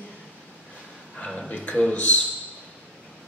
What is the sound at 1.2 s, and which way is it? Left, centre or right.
Speech, centre.